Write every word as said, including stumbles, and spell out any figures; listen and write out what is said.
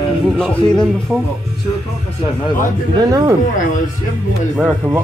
You not see them before? What, two o'clock? I said, Don't know them. You don't know them? Four hours. You haven't bought anything. American Rock.